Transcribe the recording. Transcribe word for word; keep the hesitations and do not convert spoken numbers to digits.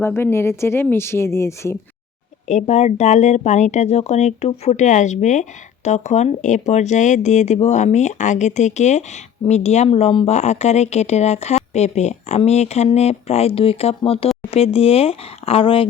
ভাবে নেড়েচেড়ে মিশিয়ে দিয়েছি। এবার ডালের পানিটা যখন একটু ফুটে আসবে তখন এ পর্যায়ে দিয়ে দিব আমি আগে থেকে মিডিয়াম লম্বা আকারে কেটে রাখা পেঁপে। আমি এখানে প্রায় দুই কাপ মতো পেঁপে দিয়ে আরও এক।